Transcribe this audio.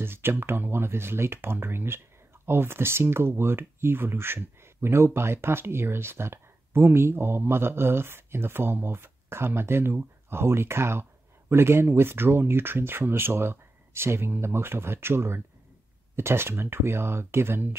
Has jumped on one of his late ponderings of the single word evolution. We know by past eras that Bhumi, or Mother Earth, in the form of Kamadhenu, a holy cow, will again withdraw nutrients from the soil, saving the most of her children. The testament we are given.